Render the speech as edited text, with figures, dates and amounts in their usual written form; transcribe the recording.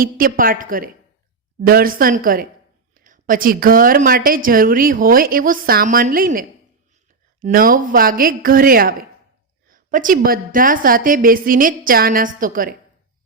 નિત્ય પાઠ કરે, દર્શન કરે, પછી ઘર માટે જરૂરી હોય એવો સામાન લઈને 9 વાગે ઘરે આવે. પછી બધા સાથે બેસીને ચા નાસ્તો કરે.